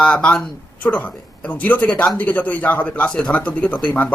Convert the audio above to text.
মান ছোট হবে এবং 0 থেকে ডান দিকে যতই যাওয়া হবে প্লাসের ধনাত্মক দিকে ততই মান।